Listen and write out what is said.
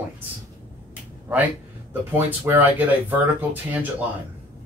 Points, right? The points where I get a vertical tangent line.